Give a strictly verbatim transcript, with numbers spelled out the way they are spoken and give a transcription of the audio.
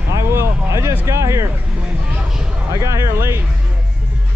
I will. I just got here. I got here late.